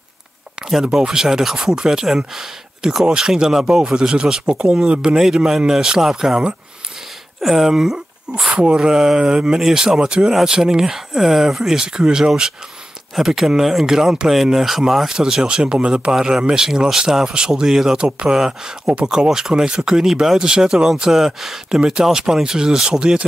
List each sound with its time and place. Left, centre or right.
0.7 s speech: centre